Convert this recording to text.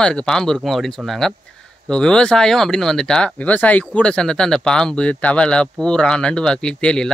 இருக்குது, பாம்பு இருக்கும் அப்படின்னு சொன்னாங்க. ஸோ விவசாயம் அப்படின்னு வந்துட்டா விவசாயி கூட சேர்ந்தா அந்த பாம்பு, தவளை, பூரா, நண்டு வாக்கிலி, தேள் எல்லாம்.